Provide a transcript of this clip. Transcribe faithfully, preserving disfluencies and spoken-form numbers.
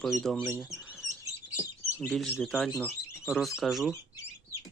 Повідомлення. Більш детально розкажу.